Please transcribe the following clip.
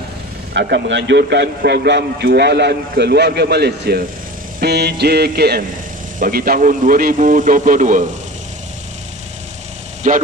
Akan menganjurkan program Jualan Keluarga Malaysia PJKM bagi tahun 2022.